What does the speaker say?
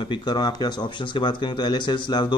Pick कर रहा हूँ। आपके पास ऑप्शंस की बात करेंगे तो Alex Hales last 2।